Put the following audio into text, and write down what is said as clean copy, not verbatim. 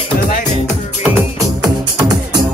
The light is crazy.